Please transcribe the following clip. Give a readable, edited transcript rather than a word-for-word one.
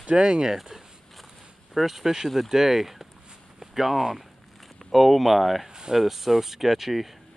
Dang it. First fish of the day. Gone. Oh my, that is so sketchy.